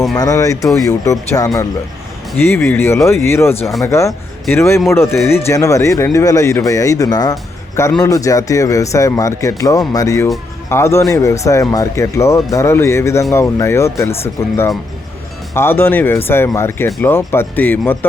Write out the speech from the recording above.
మన రైతు YouTube channel. ఈ వీడియోలో ఈరోజు అనగా 23వ తేదీ జనవరి 2025న కర్నూలు జాతీయ వ్యవసాయ మార్కెట్లో మరియు ఆదోని వ్యవసాయ మార్కెట్లో ధరలు ఏ విధంగా ఉన్నాయో తెలుసుకుందాం. ఆదోని వ్యవసాయ మార్కెట్లో పత్తి మొత్తం.